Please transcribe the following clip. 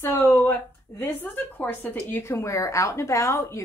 So this is a corset that you can wear out and about. You